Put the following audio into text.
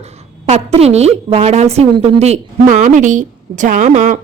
పత్రిని వాడాల్సి ఉంటుంది. మామిడి, జామ,